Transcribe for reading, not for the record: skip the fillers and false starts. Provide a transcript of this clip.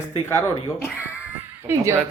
થી કારો રહ્યો. તો કપડાં.